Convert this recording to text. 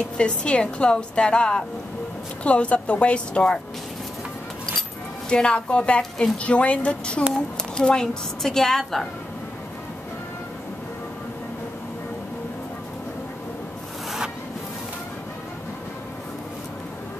This here and close that up, close up the waist dart. Then I'll go back and join the 2 points together.